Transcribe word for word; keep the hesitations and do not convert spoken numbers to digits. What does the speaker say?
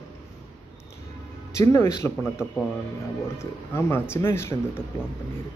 சின்ன வயசில் பண்ண தப்பாக ஞாபகம் வருது. ஆமாம், நான் சின்ன வயசில் இந்த தப்புலாம் பண்ணியிருக்கேன்.